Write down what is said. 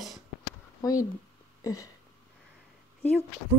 What are you?